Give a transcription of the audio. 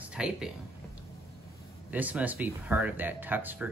Typing. This must be part of that Tuxford